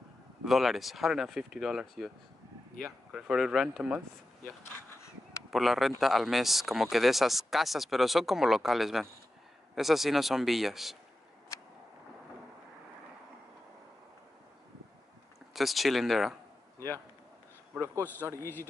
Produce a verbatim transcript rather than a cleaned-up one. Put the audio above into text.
Dólares, hundred fifty dollars U S. Yeah, correct. For the rent a month. Yeah. Por la renta al mes, como que de esas casas, pero son como locales, vean. Esas sí no son villas. Just chilling there, huh? Yeah. But of course, it's not easy.